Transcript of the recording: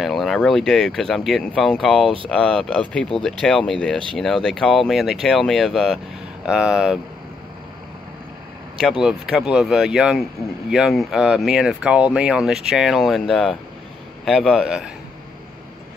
And I really do, because I'm getting phone calls of people that tell me this. You know, they call me and they tell me of a couple of young men have called me on this channel and have a.